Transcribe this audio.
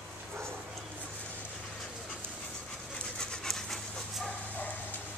(no speech)